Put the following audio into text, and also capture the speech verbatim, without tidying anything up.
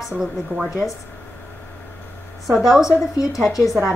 Absolutely gorgeous. So those are the few touches that I